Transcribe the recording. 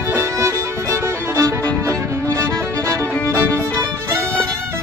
(no speech)